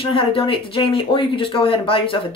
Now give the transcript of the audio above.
On how to donate to Jamie, or you can just go ahead and buy yourself a